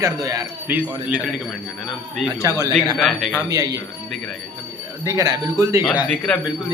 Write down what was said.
कर दो यार। Please literally comment करना ना, देख लो। अच्छा कौन लग रहा है? हम ही आइए। दिख रहा है, दिख रहा है, बिल्कुल दिख रहा है, दिख रहा है, बिल्कुल।